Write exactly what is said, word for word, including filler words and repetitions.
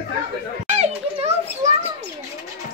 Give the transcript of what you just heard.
Hey, you can all fly.